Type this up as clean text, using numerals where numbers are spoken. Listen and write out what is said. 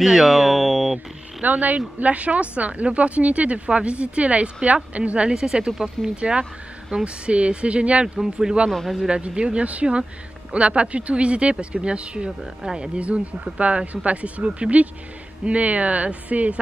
On a eu la chance, l'opportunité de pouvoir visiter la SPA. Elle nous a laissé cette opportunité-là. Donc c'est génial, comme vous pouvez le voir dans le reste de la vidéo bien sûr, hein. On n'a pas pu tout visiter parce que bien sûr, voilà, il y a des zones qui ne sont pas accessibles au public. Mais ça